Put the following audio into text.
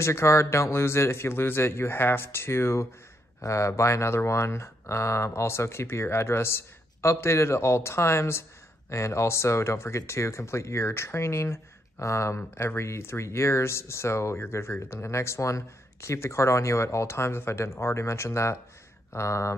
Here's your card, don't lose it. If you lose it, you have to buy another one. Also, keep your address updated at all times. And also, don't forget to complete your training every 3 years, so you're good for the next one. Keep the card on you at all times, if I didn't already mention that.